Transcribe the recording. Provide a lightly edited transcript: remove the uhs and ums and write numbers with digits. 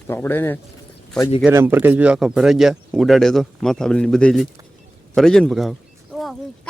તો આપણે એને પાછી ઘરે એમ પ્રકાશ આખા ભરાઈ ગયા, ઉડાડે તો માથા બની બધેલી ભરાઈ ગયા ને બગાવ. તો હું.